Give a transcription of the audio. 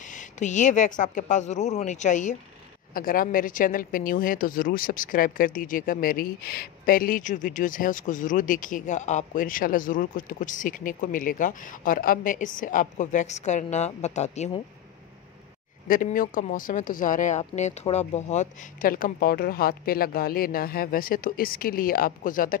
तो ये वैक्स आपके पास ज़रूर होनी चाहिए। अगर आप मेरे चैनल पे न्यू हैं तो ज़रूर सब्सक्राइब कर दीजिएगा। मेरी पहली जो वीडियोस हैं उसको ज़रूर देखिएगा, आपको इंशाल्लाह ज़रूर कुछ न कुछ सीखने को मिलेगा। और अब मैं इससे आपको वैक्स करना बताती हूँ। गर्मियों का मौसम है तो ज़ाहिर है आपने थोड़ा बहुत टेलकम पाउडर हाथ पे लगा लेना है। वैसे तो इसके लिए आपको ज़्यादा